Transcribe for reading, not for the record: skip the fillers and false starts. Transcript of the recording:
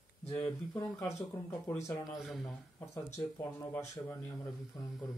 যে বিপণন কার্যক্রমটা পরিচালনার জন্য, অর্থাৎ যে পণ্য বা সেবা নিয়ে আমরা বিপণন করব।